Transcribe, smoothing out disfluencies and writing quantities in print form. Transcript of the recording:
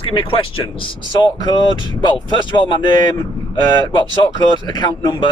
Give me questions. Sort code, well, first of all, my name, well, sort code, account number.